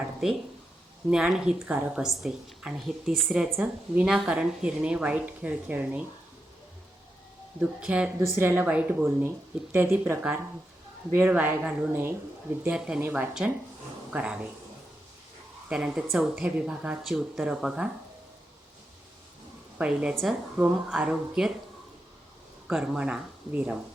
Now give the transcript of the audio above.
वाढते, ज्ञान हितकारक असते. आणि हे तिसऱ्याचं, विनाकारण फिरणे, वाईट खेळ खेळणे, दुसऱ्याला वाईट बोलणे इत्यादी प्रकार वेळ वाया घालवू नये, विद्यार्थ्याने वाचन करावे. त्यानंतर चौथ्या विभागाची उत्तरं बघा. पहिल्याचं, त्वम आरोग्य कर्मणा वीरम.